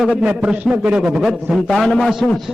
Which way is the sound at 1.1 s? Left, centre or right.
Centre.